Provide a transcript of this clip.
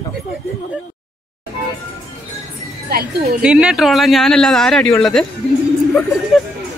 നിന്നെ ട്രോളാൻ ഞാനല്ലാതെ ആരടിയുള്ളത്?